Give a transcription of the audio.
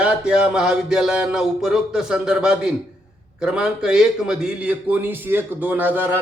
त्या त्या महाविद्यालयांना उपरोक्त संदर्भाधीन क्रमांक 1 मधील 19/1/2000.